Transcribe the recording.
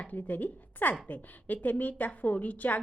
टाकली तरी चालते. इथे मी त्या फोडीच्या.